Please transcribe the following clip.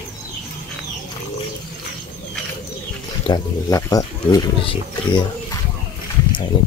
Dan ini nampak di situ ya. Nah, ini.